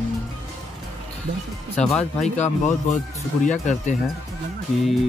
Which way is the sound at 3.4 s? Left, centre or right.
Left.